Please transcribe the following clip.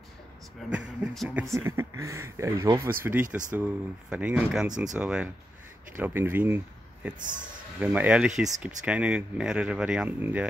Das werden wir dann im Sommer sehen. Ja, ich hoffe es für dich, dass du verlängern kannst und so, weil ich glaube, in Wien jetzt, wenn man ehrlich ist, gibt es keine mehrere Varianten der